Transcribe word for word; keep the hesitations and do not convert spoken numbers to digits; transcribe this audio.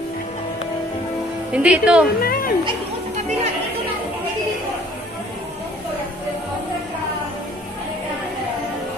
Hindi ito. Ay, doon sa kabila. Dito na.